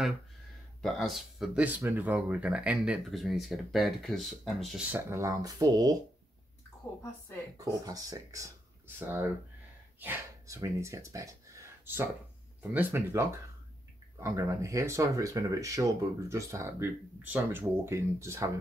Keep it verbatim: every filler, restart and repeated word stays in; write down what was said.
But as for this mini vlog, we're gonna end it because we need to go to bed because Emma's just set an alarm for quarter past six. Quarter past six. So yeah, so we need to get to bed. So from this mini vlog, I'm gonna end it here. Sorry if it's been a bit short, but we've just had we've so much walking, just having.